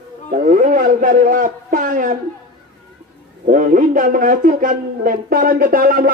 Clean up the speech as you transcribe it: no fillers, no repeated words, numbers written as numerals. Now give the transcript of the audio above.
Keluar dari lapangan sehingga menghasilkan lemparan ke dalam.